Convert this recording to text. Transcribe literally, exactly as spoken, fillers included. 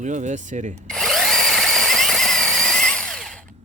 Oluyor ve seri.